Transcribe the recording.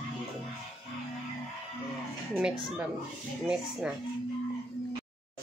Mix ba? Mix na.